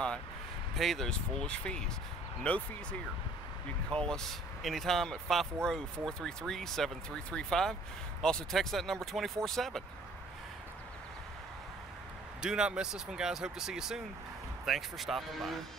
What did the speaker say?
Pay those foolish fees. No fees here. You can call us anytime at 540-433-7335. Also text that number 24/7. Do not miss this one, guys. Hope to see you soon. Thanks for stopping by.